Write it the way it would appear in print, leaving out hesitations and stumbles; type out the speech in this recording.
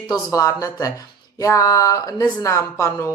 To zvládnete. Já neznám panu.